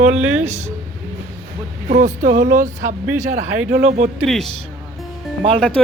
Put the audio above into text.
40, প্রস্থ হলো 26 আর হাইট হলো 32। মালটা।